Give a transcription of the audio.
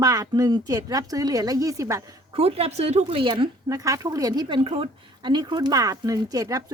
บาท 17รับซื้อเหรียญละ20 บาท ครุฑรับซื้อทุกเหรียญนะคะ ทุกเหรียญที่เป็นครุฑอันนี้ครุฑบาท 17รับ